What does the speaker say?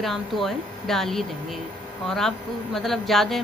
ग्राम तो ऑयल डाल ही देंगे। और आप मतलब ज़्यादा।